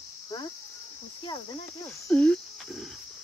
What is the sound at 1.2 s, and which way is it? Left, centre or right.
Cricket, centre.